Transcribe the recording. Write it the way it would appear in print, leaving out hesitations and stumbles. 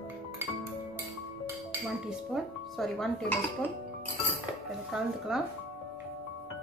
1 tablespoon. இதை கலந்துக்கலாம்.